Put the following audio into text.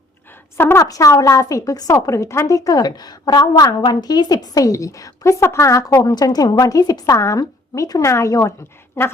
สำหรับชาวราศีพฤษภหรือท่านที่เกิดระหว่างวันที่ 14 พฤษภาคมจนถึงวันที่ 13 มิถุนายนนะคะ